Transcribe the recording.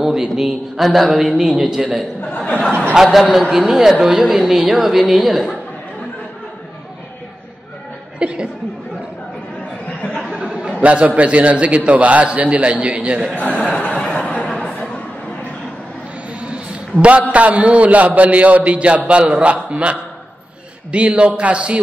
Bini, andak babini nyo ciek lai. Adam nan kini ado jo bininyo, babininyo lai. Lah sampai sinan se kito bahas, jan dilanjuiknyo lai. Batamulah baliau di Jabal Rahmah, di lokasi.